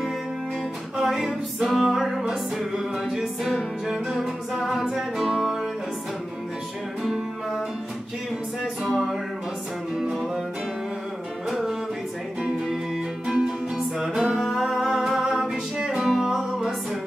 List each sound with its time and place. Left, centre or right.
0.9 s music: centre
7.0 s music: centre
8.8 s music: centre
10.1 s music: centre
11.4 s music: centre